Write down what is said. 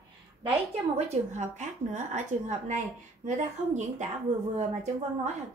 Đấy, cho một cái trường hợp khác nữa, ở trường hợp này người ta không diễn tả vừa vừa mà trong văn nói hoặc.